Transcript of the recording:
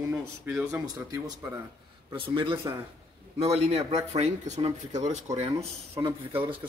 Unos videos demostrativos para presumirles la nueva línea Black Frame, que son amplificadores coreanos. Son amplificadores que